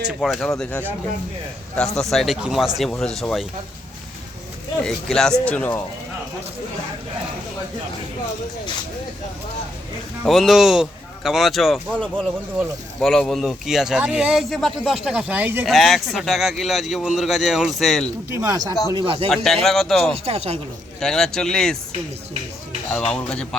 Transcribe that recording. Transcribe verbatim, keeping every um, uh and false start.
পরে চলো দেখে আসি রাস্তার সাইডে কি মাছ নিয়ে বসেছে সবাই। এই ক্লাস চুনো। ও বন্ধু, কেমন আছো? বলো বলো বন্ধু, বলো। বলো বন্ধু, কি আছে আজকে? আরে এই যে মাত্র দশ টাকা এই যে। একশো টাকা কিলো আজকে বন্ধুর কাছে হোলসেল। পুঁটি মাছ আর ফলি মাছ। আর ট্যাংরা কত? চল্লিশ টাকা এগুলো। ট্যাংরা চল্লিশ। চল্লিশ, চল্লিশ, চল্লিশ। আর বাবুর কাছে।